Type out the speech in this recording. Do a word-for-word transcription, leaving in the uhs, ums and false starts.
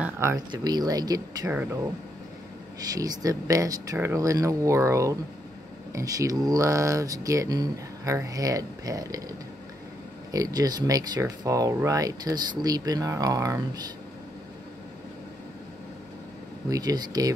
Our three-legged turtle. She's the best turtle in the world, and she loves getting her head petted. It just makes her fall right to sleep in our arms. We just gave